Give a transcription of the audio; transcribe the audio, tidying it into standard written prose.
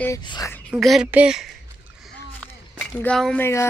घर पे गांव में।